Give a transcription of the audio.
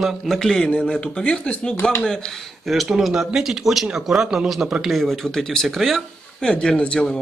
Наклеенные на эту поверхность. Но главное, что нужно отметить, очень аккуратно нужно проклеивать вот эти все края. Мы отдельно сделаем.